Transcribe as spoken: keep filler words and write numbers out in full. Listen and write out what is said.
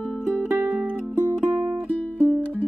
(no speech)